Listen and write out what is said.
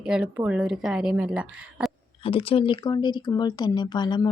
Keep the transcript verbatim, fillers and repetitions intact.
എളുപ്പമുള്ളൊരു കാര്യമല്ല. അത് ചൊല്ലിക്കൊണ്ടിരിക്കുമ്പോൾ തന്നെ പല.